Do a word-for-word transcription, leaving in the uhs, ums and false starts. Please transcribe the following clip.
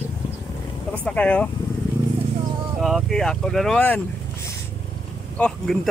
Tapos na kayo? Okay, ako na naman. Oh, ganda.